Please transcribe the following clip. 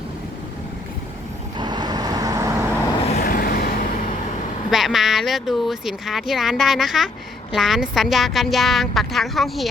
แวะมาเลือกดูสินค้าที่ร้านได้นะคะ ร้านสัญญากันยางปักทางห้องเฮีย